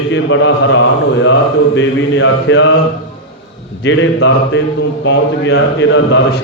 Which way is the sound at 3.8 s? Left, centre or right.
Left.